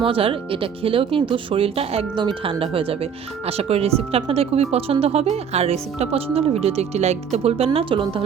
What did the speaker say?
মজার, এটা খেলেও কিন্তু শরীরটা একদমই ঠান্ডা হয়ে যাবে। আশা করি রেসিপিটা আপনাদের খুবই পছন্দ হবে। আর রেসিপিটা পছন্দ হলে ভিডিওতে একটি লাইক দিতে ভুলবেন না। চলুন তাহলে।